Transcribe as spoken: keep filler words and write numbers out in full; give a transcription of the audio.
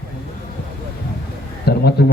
Tarmatu.